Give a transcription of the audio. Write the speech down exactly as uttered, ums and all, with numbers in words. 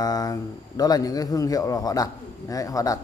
Đó là những cái thương hiệu là họ đặt. Đấy, họ đặt.